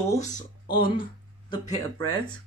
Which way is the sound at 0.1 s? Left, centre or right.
Centre.